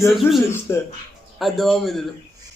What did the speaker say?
Gördün mü işte? Hadi devam edelim.